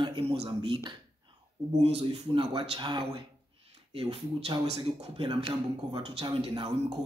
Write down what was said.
eMozambique, ubuye uzoyifuna kwaTshawe. Ufika uTshawe sekukhuphela mhlawumbe umkhovu, athi uTshawe ndinawo imikhovu.